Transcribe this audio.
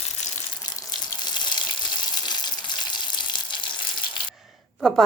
இப்போ.